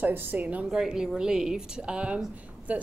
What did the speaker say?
Seen, I'm greatly relieved, that